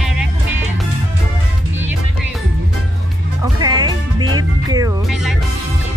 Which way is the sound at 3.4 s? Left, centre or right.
Centre.